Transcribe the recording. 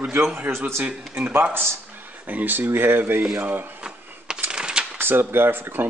Here we go. Here's what's in the box. And you see we have a setup guide for the